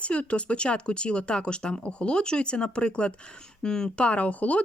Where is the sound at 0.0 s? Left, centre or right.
Left; by 4.0 s centre.